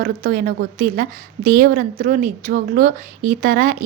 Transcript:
ಬರುತ್ತೋ ಏನೋ ಗೊತ್ತಿಲ್ಲ. ದೇವರಂತರೂ ನಿಜವಾಗ್ಲೂ ಈ ಥರ.